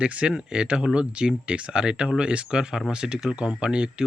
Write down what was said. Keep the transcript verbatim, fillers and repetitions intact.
দেখছেন, এটা হলো জিনটেক্স, আর এটা হলো square pharmaceutical company একটি।